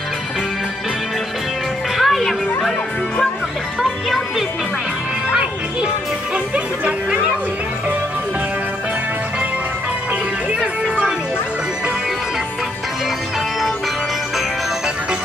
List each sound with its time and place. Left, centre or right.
2.0 s music: centre
3.8 s music: centre